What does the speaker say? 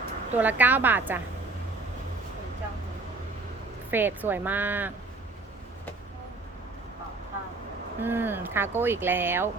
ตัวละ 9 บาทจ้ะ สวยจัง เฟดสวยมาก เป่าข้าว Cargo อีกแล้ว